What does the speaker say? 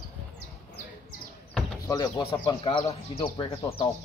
Só levou essa pancada e deu perca total.